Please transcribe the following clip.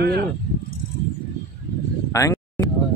आएंगे।